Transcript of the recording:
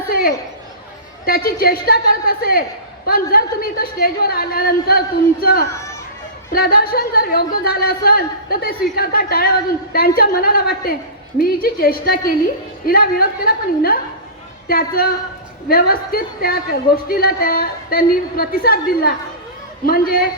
असेल, त्याची चेष्टा करत असेल, पण जर तुम्ही इथं स्टेजवर आल्यानंतर तुमचं प्रदर्शन जर योग्य झालं असेल तर ते स्वीकारतात टाळ्या वाजून. त्यांच्या मनाला वाटते, मी हिची चेष्टा केली, हिला विरोध केला, पण हिनं त्याचं व्यवस्थित त्या गोष्टीला त्यांनी प्रतिसाद दिला. म्हणजे.